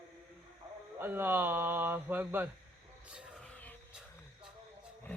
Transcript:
আল্লাহু আকবার।